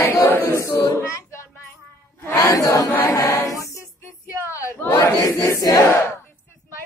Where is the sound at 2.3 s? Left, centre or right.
Left.